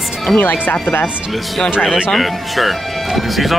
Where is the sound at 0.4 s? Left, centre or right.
Left.